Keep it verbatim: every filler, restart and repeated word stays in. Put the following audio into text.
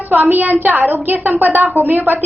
स्वामी यांच्या आरोग्य संपदा होमिओपॅथी.